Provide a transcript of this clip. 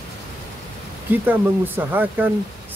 Kita mengusahakan.